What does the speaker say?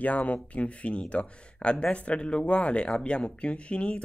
Abbiamo più infinito. A destra dell'uguale abbiamo più infinito.